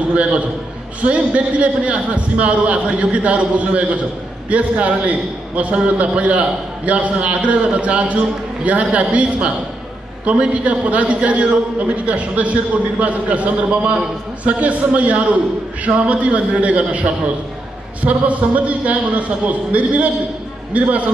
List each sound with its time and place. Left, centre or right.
0.1 s a man's voice: right